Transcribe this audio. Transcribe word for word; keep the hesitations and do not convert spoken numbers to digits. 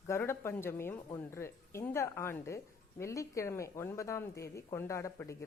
கருட பஞ்சமியும் ஒன்று. இந்த ஆண்டு வெள்ளிக்கிழமை ஒன்பதாம் தேதி கொண்டாடப்படுகிறது.